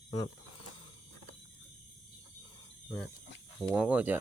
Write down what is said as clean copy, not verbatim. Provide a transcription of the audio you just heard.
นะครับ นะหัวก็จะ